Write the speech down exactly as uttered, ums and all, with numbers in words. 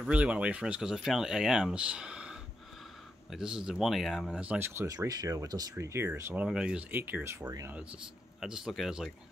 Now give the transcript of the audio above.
I really went away from this because I found A Ms. Like this is the one A M and has nice close ratio with just three gears. So what am I gonna use eight gears for? You know, it's just, I just look at it as like